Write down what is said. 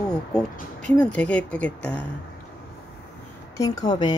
꽃 피면 되게 예쁘겠다. 틴컵에.